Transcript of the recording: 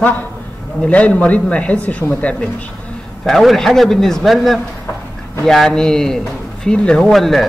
صح نلاقي المريض ما يحسش وما تألمش. فاول حاجة بالنسبة لنا يعني في اللي هو.